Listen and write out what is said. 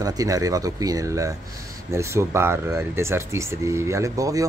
Stamattina è arrivato qui nel suo bar, il Desartiste di Viale Bovio.